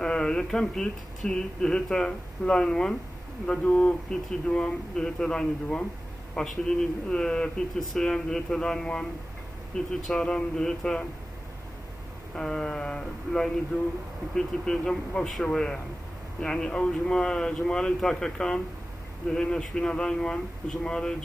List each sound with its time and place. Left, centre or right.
0.0 s speech: centre
10.1 s speech: centre
12.4 s speech: centre